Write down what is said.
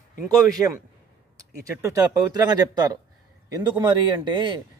ఇంకో విషయం, ఈ చెట్టు చాలా పవిత్రంగా చెప్తారు. ఎందుకు మరి అంటే,